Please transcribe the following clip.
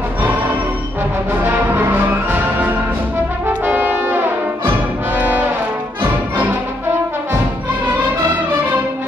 (no speech)